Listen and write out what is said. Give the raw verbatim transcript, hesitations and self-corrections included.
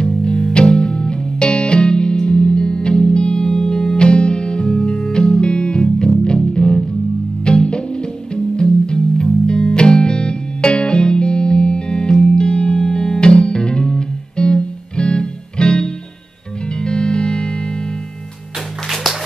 (no speech)